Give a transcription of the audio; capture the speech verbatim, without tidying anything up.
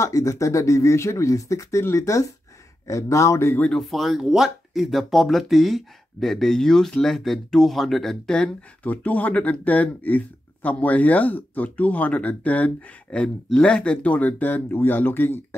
Is the standard deviation, which is sixteen liters. And now they're going to find what is the probability that they use less than two hundred and ten. So two hundred and ten is somewhere here. So two hundred and ten, and less than two hundred and ten, we are looking